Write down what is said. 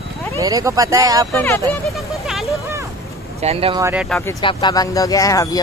मेरे को पता है, आपको नहीं पता। अभी तक तो चालू था। चंद्र मौर्य टॉकीज कब का बंद हो गया है, अभी।